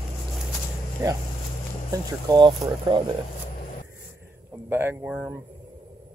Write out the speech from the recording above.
Yeah, a pincher claw for a crawdad. A bagworm.